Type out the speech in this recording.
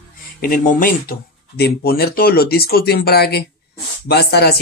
En el momento de poner todos los discos de embrague, va a estar haciendo.